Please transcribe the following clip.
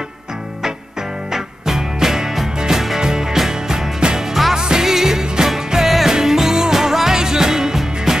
I see the bad moon rising.